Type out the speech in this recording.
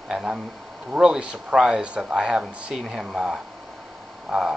And I'm really surprised that I haven't seen him.